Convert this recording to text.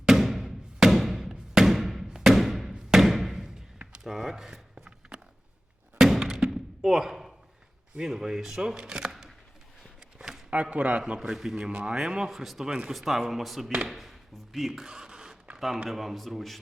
Так. О! Він вийшов. Акуратно припіднімаємо. Хрестовинку ставимо собі в бік, там, де вам зручно.